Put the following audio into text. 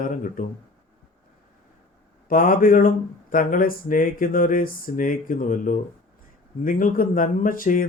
കിട്ടും. പാപികളും തങ്ങളെ സ്നേഹിക്കുന്നവരെ സ്നേഹിക്കുന്നുവല്ലോ. നിങ്ങൾക്ക് നന്മ ചെയ്യുന്ന.